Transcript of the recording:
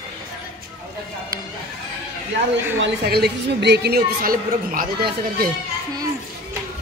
यार एक वाली साइकिल देखी, इसमें ब्रेक ही नहीं होती, साले पूरा घुमा देते हैं ऐसे करके।